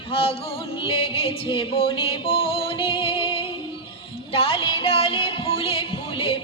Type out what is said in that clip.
ফাগুন লেগেছে বনে বনে, ডালে ডালে ফুলে ফুলে।